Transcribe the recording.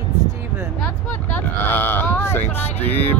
Stephen. That's what I thought. St. Stephen.